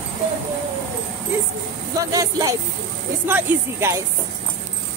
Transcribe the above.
This vlogger's life is not easy, guys.